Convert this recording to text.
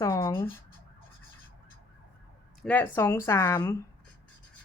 2 และ 23